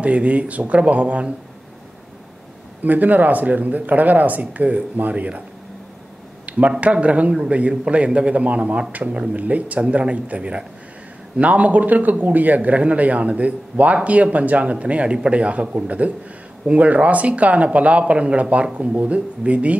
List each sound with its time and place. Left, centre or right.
0.0 s speech: right
2.8 s speech: right
6.5 s a sound: right
6.8 s speech: right